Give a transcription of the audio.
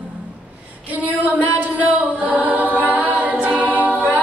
Can you imagine no love, pride, deep?